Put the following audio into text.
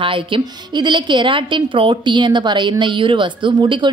സഹായിക്കും. ഇതിലെ keratin protein എന്ന് പറയുന്ന ഈ ഒരു വസ്തു മുടി